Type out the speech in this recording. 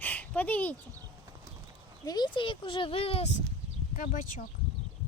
Подивіться. Дивіться, як уже вирос кабачок.